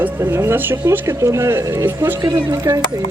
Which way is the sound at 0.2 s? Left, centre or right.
Right.